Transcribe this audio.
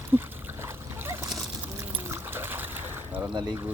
Para naligo.